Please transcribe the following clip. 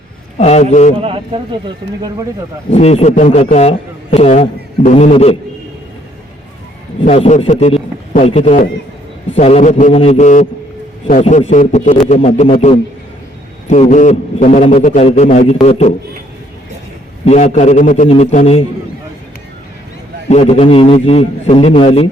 आज मला हात करत होतो, तुम्ही गडबडीत होता. श्री सोपान काका या भूमीमध्ये सासवड शहरातील पालखीचा सालाबादप्रमाणे जो सासवड शहर पत्रकाच्या माध्यमातून तिळगुळ समारंभाचा कार्यक्रम आयोजित करतो, या कार्यक्रमाच्या निमित्ताने या ठिकाणी येण्याची संधी मिळाली.